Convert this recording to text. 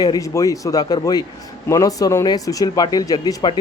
Harish Bhoi, Sudhakar Bhoi, Manoj Sonawane, Sushil Patil, Jagdish Patil.